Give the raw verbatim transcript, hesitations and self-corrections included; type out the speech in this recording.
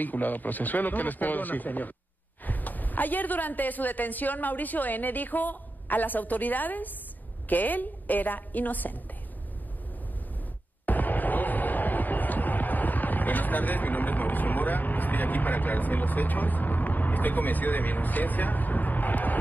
Vinculado al proceso, es lo que les puedo decir. Señor. Ayer durante su detención, Mauricio N. dijo a las autoridades que él era inocente. Buenas tardes, mi nombre es Mauricio Mora, estoy aquí para aclarar los hechos. Estoy convencido de mi inocencia.